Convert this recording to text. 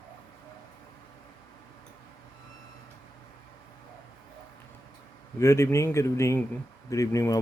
Good evening, good evening, good evening mga.